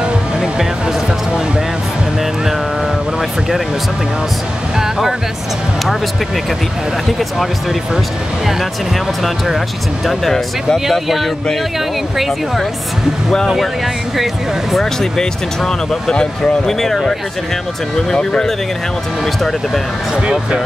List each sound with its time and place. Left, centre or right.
0.0 s music: centre
3.2 s a sound: centre
4.7 s speech: centre
10.0 s speech: centre
14.1 s speech: centre
15.0 s speech: centre
18.1 s speech: centre
19.2 s speech: centre
20.2 s speech: centre